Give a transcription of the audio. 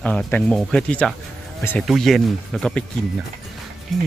แตงโมเพื่อที่จะไปใส่ตู้เย็นแล้วก็ไปกินนะ นี่ไง